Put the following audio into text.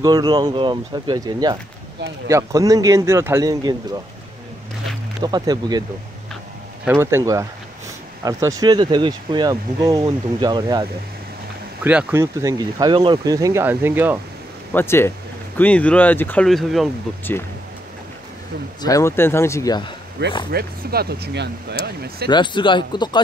이걸로 한 거면 살 빼야겠냐? 야, 걷는 게 힘들어, 달리는 게 힘들어? 똑같아, 무게도. 잘못된 거야. 알았어? Shred 되고 싶으면 무거운 동작을 해야 돼. 그래야 근육도 생기지. 가벼운 거는 근육 생겨, 안 생겨? 맞지? 근육이 늘어야지 칼로리 소비량도 높지. 그럼 잘못된 상식이야. Rep 수가 더 중요한가요? 아니면 세트 Rep 수가 똑같이.